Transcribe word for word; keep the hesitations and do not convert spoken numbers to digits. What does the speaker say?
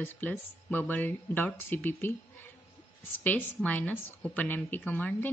Plus bubble dot C P P space minus open M P command. Then.